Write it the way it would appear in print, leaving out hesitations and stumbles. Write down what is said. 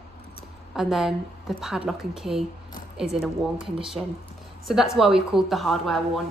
And then the padlock and key is in a worn condition. So that's why we've called the hardware worn.